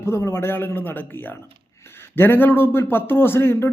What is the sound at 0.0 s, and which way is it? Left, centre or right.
A man's voice, left.